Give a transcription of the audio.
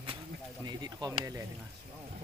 Ni edit khom le le ding a.